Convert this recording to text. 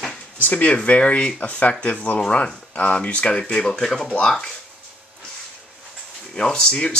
This can be a very effective little run. You just got to be able to pick up a block. You know, see